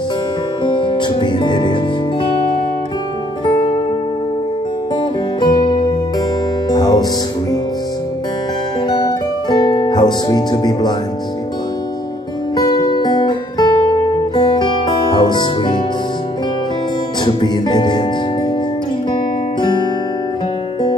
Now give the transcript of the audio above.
To be an idiot. How sweet to be blind. How sweet to be an idiot.